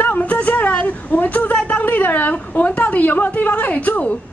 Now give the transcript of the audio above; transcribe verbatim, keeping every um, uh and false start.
那我们这些人，我们住在当地的人，我们到底有没有地方可以住？